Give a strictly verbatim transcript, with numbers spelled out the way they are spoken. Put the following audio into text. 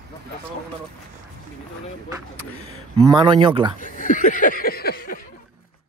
Mano ñocla.